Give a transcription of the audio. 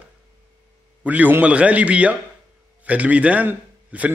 واللي هما الغالبية في هذا الميدان الفني.